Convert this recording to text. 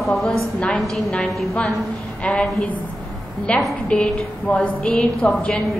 August 1991 and his left date was 8th of January.